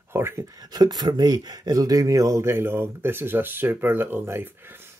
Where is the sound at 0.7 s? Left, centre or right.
Right.